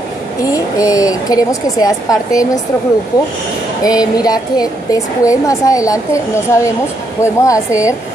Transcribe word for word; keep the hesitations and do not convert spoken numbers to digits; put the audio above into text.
Y eh, queremos que seas parte de nuestro grupo. Eh, mira que después, más adelante, no sabemos, podemos hacer.